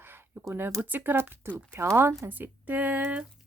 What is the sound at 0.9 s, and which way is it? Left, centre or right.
Speech, right.